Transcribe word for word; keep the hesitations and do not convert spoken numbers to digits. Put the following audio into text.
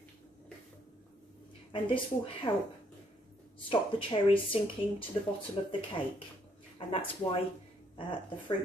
And this will help stop the cherries sinking to the bottom of the cake, and that's why uh, the fruit.